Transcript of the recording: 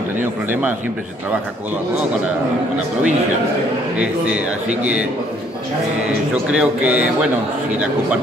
Tenido problemas, siempre se trabaja codo a codo con la provincia. Así que yo creo que, bueno, si la